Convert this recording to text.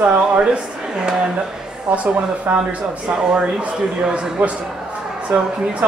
Artist and also one of the founders of Saori Studios in Worcester. So can you tell